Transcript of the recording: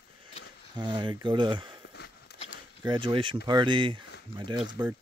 I go to graduation party, my dad's birthday.